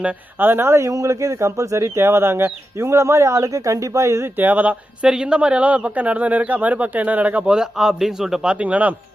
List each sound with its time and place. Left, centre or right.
0.3 s speech: right
0.8 s speech: right
2.0 s speech: right
4.4 s speech: right
5.0 s a man's voice: centre
7.5 s a man's voice: centre
8.4 s a man's voice: right